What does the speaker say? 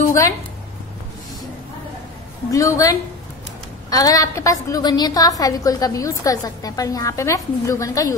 Glue gun, अगर आपके पास glue gun नहीं है तो आप फेविकोल का भी यूज कर सकते हैं, पर यहाँ पे मैं ग्लूगन का यूज।